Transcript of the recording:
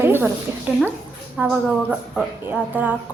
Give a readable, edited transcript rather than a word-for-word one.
ಬರುತ್ತೆ. ಹಿಟ್ಟನ್ನು ಆವಾಗವಾಗ ಆ ಥರ.